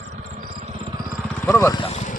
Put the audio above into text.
बरोबर का?